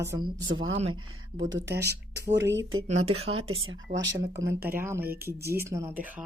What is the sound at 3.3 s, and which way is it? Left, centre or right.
Speech, right.